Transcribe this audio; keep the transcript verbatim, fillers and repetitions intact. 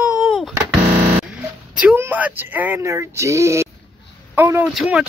Too much energy! Oh no, too much.